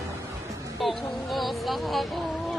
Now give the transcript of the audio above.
똥도 싸고.